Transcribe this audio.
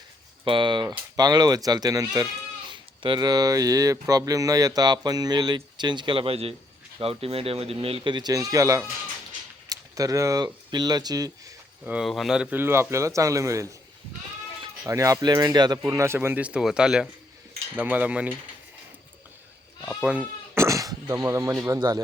पांगळं होत चालते नंतर. तर हे प्रॉब्लेम न येता आपण मेल एक चेंज केला पाहिजे. गावठी मेंढ्यामध्ये मेल कधी चेंज केला तर पिल्लाची होणारे पिल्लू आपल्याला चांगलं मिळेल. आणि आपल्या मेंढ्या आता पूर्ण अशा बंदिस्त होत आल्या दमादमानी, आपण दमादमानी बंद झाल्या.